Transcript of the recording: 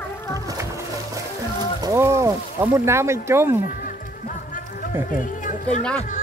โอ้เอามุดน้ำไม่จม เก่งนะ